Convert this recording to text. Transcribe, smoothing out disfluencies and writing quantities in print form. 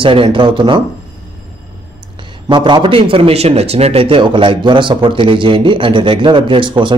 Side enter అవుతున్నాం. మా property information నచ్చినట్టయితే ఒక లైక్ ద్వారా సపోర్ట్ తెలియజేయండి. And regular updates కోసం.